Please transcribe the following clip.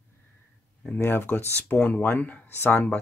And there I've got Spawn 1, signed by